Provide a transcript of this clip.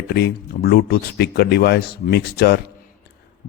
Battery, Bluetooth speaker device, mixer.